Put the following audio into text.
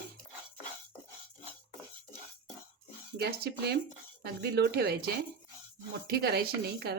गॅसची फ्लेम अगदी लो ठेवायची, मोठी करायची नाही, कारण.